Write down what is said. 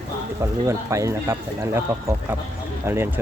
ก็เลื่อนไปนะครับจากนั้นแล้วก็ขอกลับเรียนเชิญ